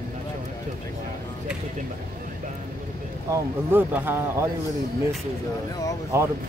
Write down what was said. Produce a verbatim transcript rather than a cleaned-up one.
Not showing up till July. Does that put them behind, behind a little bit? Um, a little behind. All they really miss is uh, all the.